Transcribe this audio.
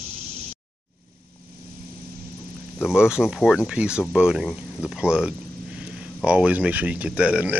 The most important piece of boating, the plug. Always make sure you get that in there.